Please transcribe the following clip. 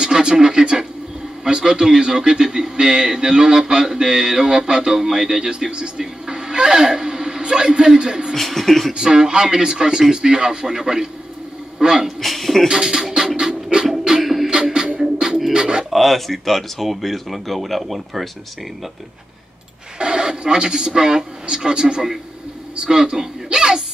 Scrotum located? My scrotum is located the lower part of my digestive system. Hey, so intelligent. So how many scrotums do you have on your body? One. Yeah, I honestly thought this whole video was gonna go without one person saying nothing. So I want you to spell scrotum for me. Scrotum. Yeah. Yes.